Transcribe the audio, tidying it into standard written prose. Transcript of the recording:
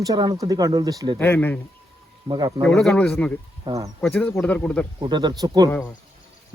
तुमच्या रानात कधी गांडूळ दिसले ते? नाही नाही. मग आपण एवढं गांडूळ दिसत नव्हते. क्वचितच कुठं तर कुठं तर. कुठं तर चुकून. होय.